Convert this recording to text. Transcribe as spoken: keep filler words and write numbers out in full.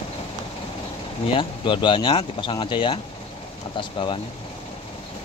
Ini ya, dua-duanya dipasang aja ya, atas bawahnya.